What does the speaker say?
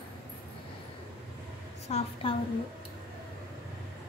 சாஃப்டாக வரணும்.